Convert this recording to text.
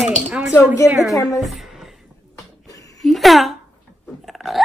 So give the cameras. Yeah.